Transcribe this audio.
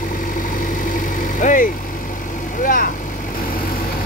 Hei, Muruga.